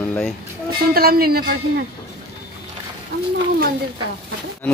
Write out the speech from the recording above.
सुन्तला पनि लिनु पर्छ। आम्मा, मन्दिर त।